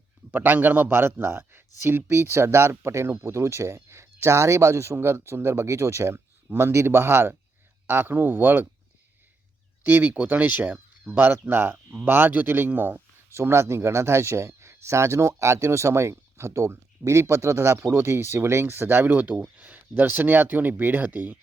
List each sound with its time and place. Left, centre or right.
0.3 s speech: right
9.8 s speech: right